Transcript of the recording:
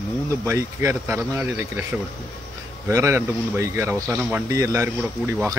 3 ബൈക്കുകാർ തലനാടിലേക്ക് രക്ഷപ്പെട്ടു. വേറെ 2-3 ബൈക്കുകാർ അവസാനം വണ്ടി എല്ലാവരും കൂടെ കൂടി വാഹനം.